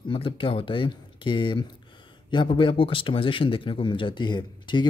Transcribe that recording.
मतलब क्या होता है कि यहाँ पर भाई आपको कस्टमाइजेशन देखने को मिल जाती है, ठीक है।